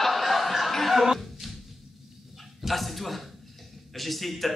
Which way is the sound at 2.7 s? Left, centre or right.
Centre.